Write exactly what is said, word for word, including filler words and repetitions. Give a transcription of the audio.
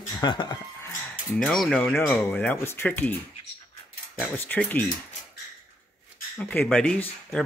No, no, no. That was tricky. That was tricky. Okay, buddies. They're